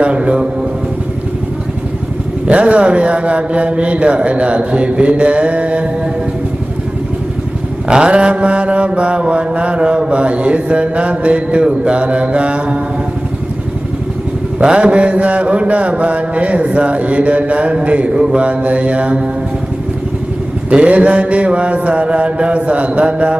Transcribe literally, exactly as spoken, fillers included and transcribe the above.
လို့ မြတ်စွာဘုရားကပြန်ပြီးတော့ အဲ့ဒါဖြေပေးတယ်။ အာရမရောဘဝနာရောဘယေစနတိတုကာရက ဘာပိဇဥဒ္ဒပါနိသယေတတန္တိဥပါဒယံ တေတန္တိဝါစာရတောသတတ္တ။